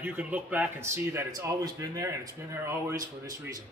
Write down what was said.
You can look back and see that it's always been there, and it's been there always for this reason.